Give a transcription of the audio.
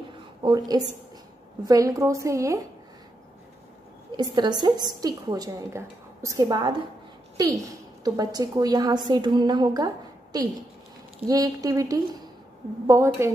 और इस वेलक्रो से ये इस तरह से स्टिक हो जाएगा। उसके बाद टी, तो बच्चे को यहाँ से ढूंढना होगा टी। ये एक्टिविटी बहुत।